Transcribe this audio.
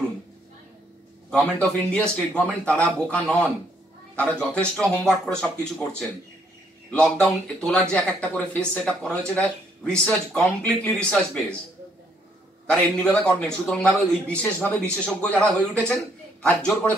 Government of India, state government, তারা বোকা নন, তারা যথেষ্ট হোমওয়ার্ক করে সবকিছু করছেন। লকডাউন তোলার যে এক একটা করে phase set up করা হয়েছে, এটা research, completely research base, তারা এমনি ভাবে করেন। সুতরাং ভাবে ওই বিশেষভাবে বিশেষজ্ঞ যারা হয়ে উঠেছেন, হাত জোর করে।